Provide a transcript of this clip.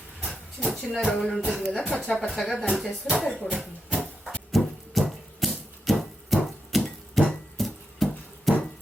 చిన్న చిన్న రోలు ఉంటుంది కదా, పచ్చా పచ్చగా దంచేస్తే సరిపడుతుంది.